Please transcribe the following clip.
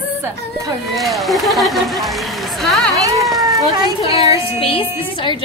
Karylle. Hi! Welcome to our space. This is our